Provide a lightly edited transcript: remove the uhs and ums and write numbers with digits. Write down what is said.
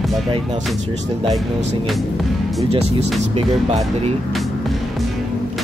But right now, since we're still diagnosing it, we'll just use this bigger battery.